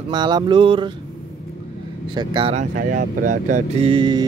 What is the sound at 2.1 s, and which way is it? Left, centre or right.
Speech, centre.